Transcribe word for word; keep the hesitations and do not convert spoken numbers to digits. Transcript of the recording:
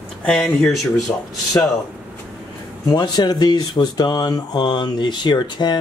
And here's your results. So one set of these was done on the C R ten.